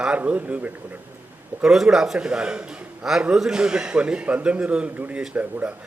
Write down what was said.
6 రోజులు లీవ్ పెట్టుకున్నాడు, ఒక్కరోజు కూడా ఆబ్సెంట్ కాలేదు. 6 రోజులు లీవ్ పెట్టుకొని 19 రోజులు డ్యూటీ చేసినా కూడా.